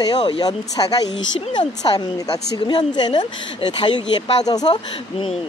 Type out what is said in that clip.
연차가 20년 차입니다. 지금 현재는 다육이에 빠져서.